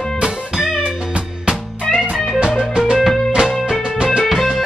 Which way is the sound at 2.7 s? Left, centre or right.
Centre.